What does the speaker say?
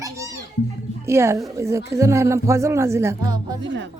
ইয়ার ওই যে কি যেন এর নাম, ফজল নাজিলা।